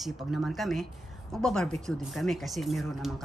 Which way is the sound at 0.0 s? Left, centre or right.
Centre.